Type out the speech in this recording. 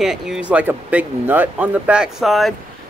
Can't use like a big nut on the backside.